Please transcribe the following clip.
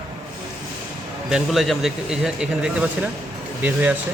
ব্যান্ডগুলো যে আমরা এখানে দেখতে পাচ্ছি না, বের হয়ে আসে।